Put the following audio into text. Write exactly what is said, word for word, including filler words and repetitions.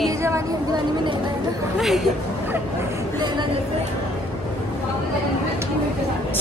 ये जवानी दीवानी में नैना है ना, नैना जैसे।